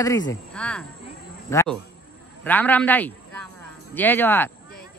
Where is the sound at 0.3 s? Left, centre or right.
Centre.